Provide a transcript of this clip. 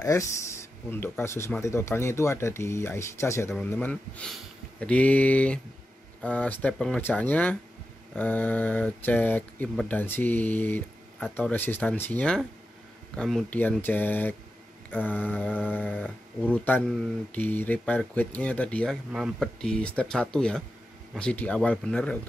S untuk kasus mati totalnya itu ada di IC cas ya teman-teman. Jadi step pengerjaannya cek impedansi atau resistansinya, kemudian cek urutan di repair guide-nya tadi ya, mampet di step 1 ya, masih di awal bener.